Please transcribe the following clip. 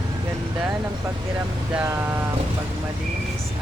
Ganda ng pakiramdam pag malinis.